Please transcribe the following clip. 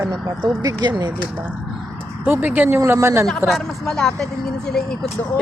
Ano pa, tubig yan eh, di ba? Tubig yan yung laman ng truck. Tsaka para mas malapit, hindi na sila iikot doon.